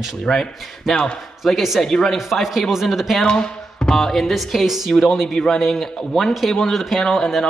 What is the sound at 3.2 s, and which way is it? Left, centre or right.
Speech, centre.